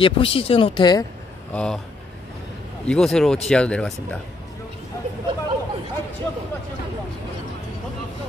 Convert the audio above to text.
이게 포시즌 호텔, 이곳으로 지하로 내려갔습니다.